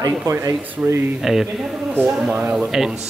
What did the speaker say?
8.83, quarter mile at 1.